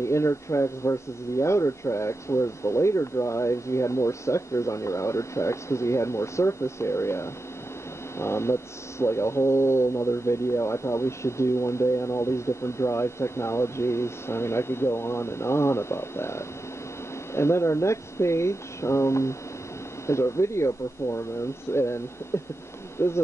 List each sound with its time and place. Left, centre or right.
0.0 s speech: left